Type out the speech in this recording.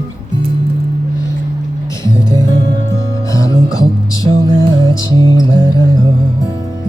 그대여 아무 걱정하지 말아요.